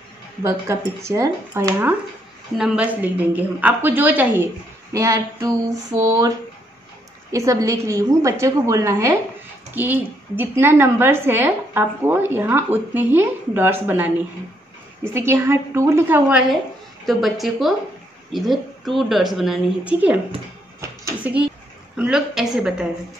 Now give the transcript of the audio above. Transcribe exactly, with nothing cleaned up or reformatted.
Bug का picture और यहाँ नंबर्स लिख देंगे हम। आपको जो चाहिए, मैं यहाँ टू फोर ये सब लिख रही हूँ। बच्चों को बोलना है कि जितना नंबर्स है आपको यहाँ उतने ही डॉट्स बनाने हैं। जैसे कि यहाँ टू लिखा हुआ है तो बच्चे को इधर टू डॉट्स बनाने हैं, ठीक है। जैसे कि हम लोग ऐसे बताएं।